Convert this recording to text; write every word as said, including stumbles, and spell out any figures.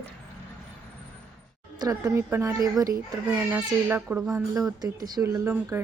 तर आता मी पण आले वरी. तर भैयाने असं लाकूड बांधलं होतं ते शिवला लोंबकळ.